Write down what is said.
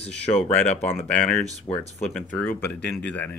Show right up on the banners where it's flipping through, but it didn't do that.